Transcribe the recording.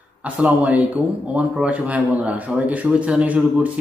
আসসালামু আলাইকুম ওমান প্রবাসী ভাই বোনেরা, সবাইকে শুভেচ্ছা জানিয়ে শুরু করছি।